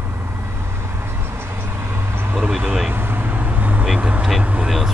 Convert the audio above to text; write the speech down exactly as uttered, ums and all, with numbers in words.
What are we doing? Being content with our